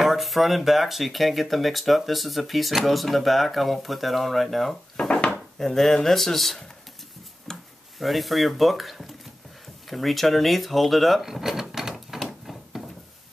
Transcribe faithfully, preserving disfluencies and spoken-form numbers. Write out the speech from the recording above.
Marked front and back so you can't get them mixed up. This is a piece that goes in the back. I won't put that on right now. And then this is ready for your book. You can reach underneath, hold it up.